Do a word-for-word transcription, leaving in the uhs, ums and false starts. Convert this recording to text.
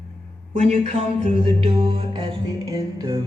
When you come through the door at the end of